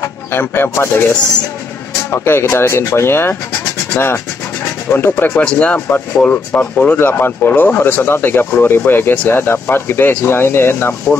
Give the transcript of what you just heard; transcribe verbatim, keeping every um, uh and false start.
M P empat ya guys. Oke, kita lihat infonya. Nah, untuk frekuensinya empat puluh, empat puluh delapan puluh, horizontal tiga puluh ribu ya guys ya. Dapat gede sinyal ini ya, enam puluh.